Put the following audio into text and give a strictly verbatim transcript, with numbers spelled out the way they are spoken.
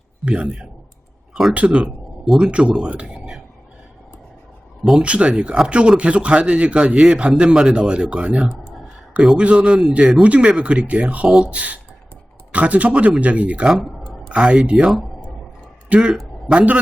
미안해요. halt는 오른쪽으로 가야 되겠네요. 멈추다니까 앞쪽으로 계속 가야 되니까 얘 반대말에 나와야 될 거 아니야. 그러니까 여기서는 이제 logic map을 그릴게. halt 같은 첫 번째 문장이니까 아이디어를 만들어.